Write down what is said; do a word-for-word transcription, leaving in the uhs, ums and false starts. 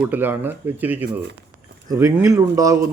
കൂട്ടിലാണ് വെച്ചിരിക്കുന്നത്. റിങ്ങിൽ ഉണ്ടാകുന്ന.